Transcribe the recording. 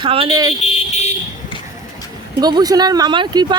আমাদের গোপুসোনার মামার কৃপা।